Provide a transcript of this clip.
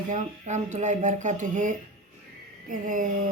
ரஹ்மத்துல்லாஹி பரக்காத்துஹு. இது.